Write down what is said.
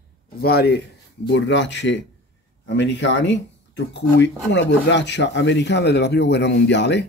Varie borracce americani, tra cui una borraccia americana della prima guerra mondiale.